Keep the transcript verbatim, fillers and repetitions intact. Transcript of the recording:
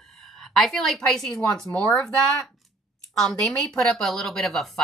I feel like Pisces wants more of that. Um, they may put up a little bit of a fight.